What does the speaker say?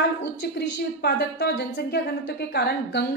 उच्च कृषि उत्पादकता और जनसंख्या घनत्व के कारण गंगा।